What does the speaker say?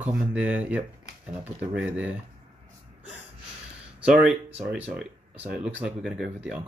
Uncommon there, yep, and I put the rare there. Sorry. So it looks like we're going to go with the uncommon.